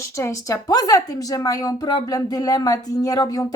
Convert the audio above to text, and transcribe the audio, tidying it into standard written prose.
Szczęścia. Poza tym, że mają problem, dylemat i nie robią